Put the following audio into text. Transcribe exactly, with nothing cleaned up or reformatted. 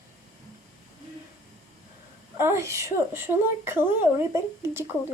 Ay şu şuralar kalıyor, oraya ben gıcık oluyorum.